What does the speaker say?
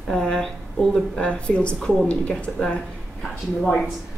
All the fields of corn that you get up there catching the light.